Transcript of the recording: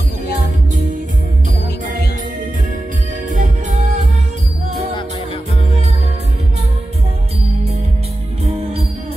อยากมีเสื้อใหม่ และเคย